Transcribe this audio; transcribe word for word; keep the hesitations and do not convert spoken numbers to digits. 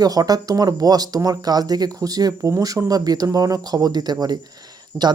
হঠাৎ তোমার বস তোমার কাজ দেখে খুশি হয়ে প্রমোশন বা বেতন বাড়ানোর খবর দিতে পারে।